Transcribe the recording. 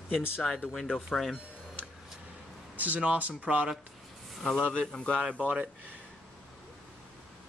Inside the window frame. This is an awesome product. I love it. I'm glad I bought it.